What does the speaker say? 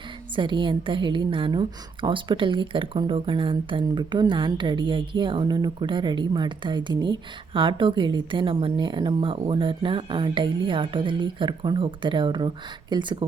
ಸರಿ ಅಂತ ಹೇಳಿ ನಾನು ಹಾಸ್ಪಿಟಲ್ಗೆ ಕರ್ಕೊಂಡು ಹೋಗೋಣ ಅಂತ ಅಂದ್ಬಿಟ್ಟು ನಾನು ರೆಡಿಯಾಗಿ ಅವನನ್ನು ಕೂಡ ರೆಡಿ ಮಾಡ್ತಾಯಿದ್ದೀನಿ. ಆಟೋಗೆ ಹೇಳಿದ್ದೆ. ನಮ್ಮ ಓನರ್ನ ಡೈಲಿ ಆಟೋದಲ್ಲಿ ಕರ್ಕೊಂಡು ಹೋಗ್ತಾರೆ ಅವರು ಕೆಲ್ಸಕ್ಕೆ.